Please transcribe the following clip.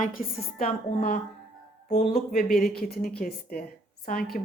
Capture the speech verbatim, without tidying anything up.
Sanki sistem ona bolluk ve bereketini kesti. Sanki.